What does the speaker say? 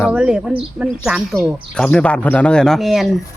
ราะว่าเลขมันสามตัว ครับในบ้านเพิ่นน่ะเนาะเอ้ยเนาะ แม่น